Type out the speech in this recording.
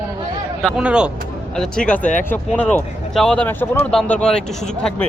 15। আচ্ছা ঠিক আছে, 115 চাওয়া দাম, 115, দাম দর করার একটু সুযোগ থাকবে।